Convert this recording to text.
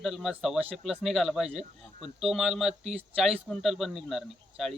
मग 125 प्लस निघाला पाहिजे, पण तो माल मग 30-40 क्विंटल पण निघणार नाही. 40.